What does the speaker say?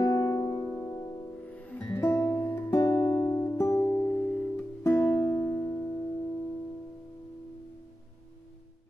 (no speech)